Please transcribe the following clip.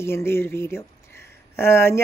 എന്റെ ഈ ഒരു വീഡിയോ.